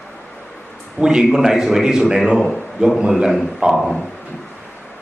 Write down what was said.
ผู้หญิงคนไหนสวยที่สุดในโลก ยกมือกันตอบผม